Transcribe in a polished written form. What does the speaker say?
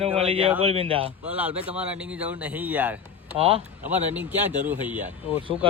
મળી જાય, બોલ બિંદા. બોલ લાલભાઈ, તમારે રનિંગની જરૂર નહીં યાર. હા. તમારે રનિંગ ક્યાં જરૂર હોય યાર? તો શું?